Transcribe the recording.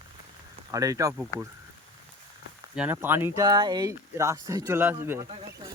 আর এইটাও পুকুর, যেন পানিটা এই রাস্তায় চলে আসবে।